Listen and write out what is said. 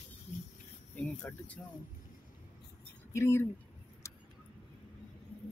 எங்க கட்டுச்சுன்னா இருங்க இருங்க.